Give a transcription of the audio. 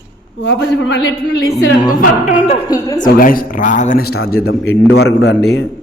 వాపస్ ఇప్పుడు మళ్ళీ ఎట్లా ఇస్తారు. సో గాయస్, రాగానే స్టార్ట్ చేద్దాం. ఎండ్ వరకు కూడా అండి.